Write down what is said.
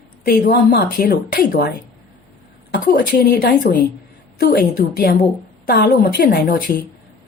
သေသွားမှဖြစ်လို့ထိတ်သွားတယ်။အခုအခြေအနေအတိုင်းဆိုရင်သူ့အိမ်သူပြန်ဖို့တာလို့မဖြစ်နိုင်တော့ချေ။